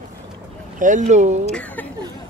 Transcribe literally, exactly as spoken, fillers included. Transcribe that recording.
Hello.